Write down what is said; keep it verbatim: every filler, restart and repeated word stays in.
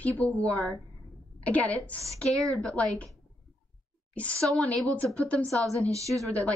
People who are, I get it, scared, but like so unable to put themselves in his shoes where they're like,